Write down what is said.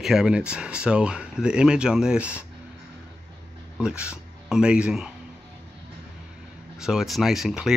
Cabinets. So the image on this looks amazing. So it's nice and clear.